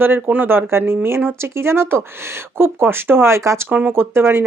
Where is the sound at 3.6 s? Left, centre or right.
Right.